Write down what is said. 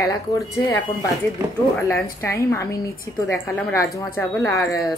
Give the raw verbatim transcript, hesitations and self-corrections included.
খেলা করছে। এখন বাজে দুটো, লাঞ্চ টাইম। আমি নিচ্ছি তো দেখালাম রাজমা চাবল আর।